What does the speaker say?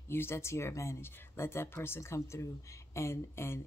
Use that to your advantage. Let that person come through and